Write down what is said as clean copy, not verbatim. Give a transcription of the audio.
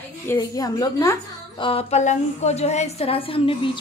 ये देखिए हम लोग ना पलंग को जो है इस तरह से हमने बीच।